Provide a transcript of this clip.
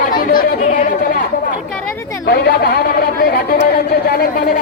पहिल्या 10 नंबरातले घाटी बैलांचे चालक मालक.